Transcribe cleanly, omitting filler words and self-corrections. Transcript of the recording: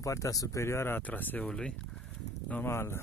Partea superioară a traseului, normal,